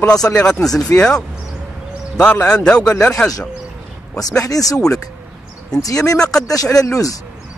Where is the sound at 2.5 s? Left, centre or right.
Centre.